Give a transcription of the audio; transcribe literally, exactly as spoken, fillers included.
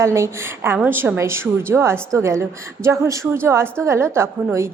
নেই। এমন সময় সূর্য অস্ত গেল। যখন সূর্য অস্ত গেল তখন ওই।